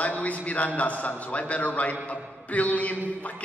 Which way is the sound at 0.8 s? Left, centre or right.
Left.